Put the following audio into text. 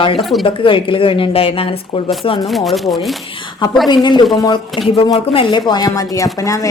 അവളുടെ ഫുഡൊക്കെ കഴിക്കൽ കഴിഞ്ഞിട്ടുണ്ടായിരുന്നു. അങ്ങനെ സ്കൂൾ ബസ് വന്നു, മോള് പോയി. അപ്പോൾ പിന്നെ ഹിബമോൾക്ക് മെല്ലെ പോയാൽ മതി. അപ്പോൾ ഞാൻ